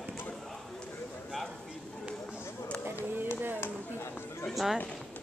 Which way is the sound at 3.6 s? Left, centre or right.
Left.